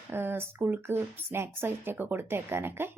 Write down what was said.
സ്കൂൾക്ക് സ്നാക്സ് ആയിട്ടൊക്കെ കൊടുത്തേക്കാനൊക്കെ.